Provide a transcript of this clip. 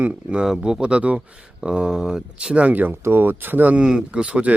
무엇보다도 친환경 또 천연 그 소재.